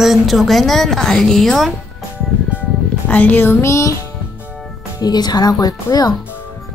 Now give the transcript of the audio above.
오른쪽에는 알리움이 이게 자라고 있고요.